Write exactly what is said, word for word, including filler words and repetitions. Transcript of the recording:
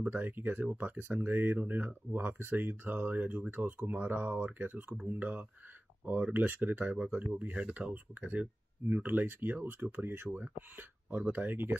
बताया कि कैसे वो पाकिस्तान गए, इन्होंने वो हाफिज़ सईद था या जो भी था उसको मारा और कैसे उसको ढूंढा और लश्कर तैयबा का जो भी हेड था उसको कैसे न्यूट्रलाइज किया, उसके ऊपर ये शो है। और बताया कि कैसे।